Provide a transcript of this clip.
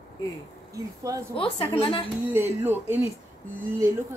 Il faut Osakana lelo enis lelo.